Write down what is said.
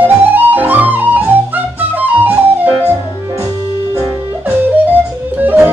(no speech)